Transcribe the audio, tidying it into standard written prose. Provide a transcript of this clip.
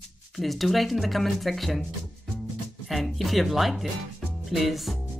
Please do write in the comment section, and if you have liked it, please